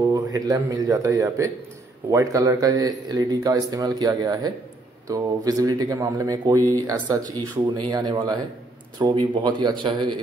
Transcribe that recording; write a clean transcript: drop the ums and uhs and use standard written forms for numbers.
Headlamp मिल जाता है यहाँ पे। वाइट कलर का ये एलईडी का इस्तेमाल किया गया है, तो विजिबिलिटी के मामले में कोई ऐसा इशू नहीं आने वाला है। थ्रो भी बहुत ही अच्छा है।